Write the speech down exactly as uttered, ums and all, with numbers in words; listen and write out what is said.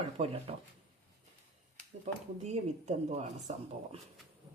കുഴപ്പമില്ല കേട്ടോ. ഇതിപ്പോൾ പുതിയ വിത്ത് എന്തോ ആണ് സംഭവം.